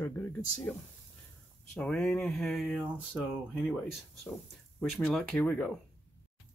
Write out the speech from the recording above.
I got a good seal. So anyhow, anyways, so wish me luck. Here we go.